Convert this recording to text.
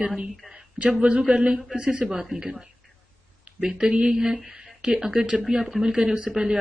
करनी। जब वज़ू कर लें, किसी से बात नहीं करनी। बेहतर ये है कि अगर जब भी आप अमल करें, उससे पहले।